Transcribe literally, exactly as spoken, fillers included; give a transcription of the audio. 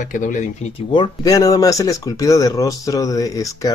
Que doble de Infinity War. Vean nada más el esculpido de rostro de Scar.